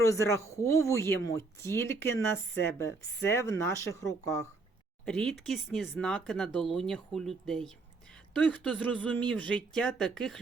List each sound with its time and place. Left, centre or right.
0.1 s speech: centre
5.0 s speech: centre